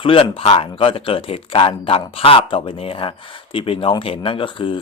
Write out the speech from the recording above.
ลื่อนผ่านก็จะเกิดเหตุการณ์ดังภาพต่อไปนี้ฮะที่พี่น้องเห็นนั่นก็คือ